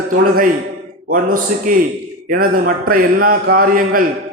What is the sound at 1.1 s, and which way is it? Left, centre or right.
A man's voice, right.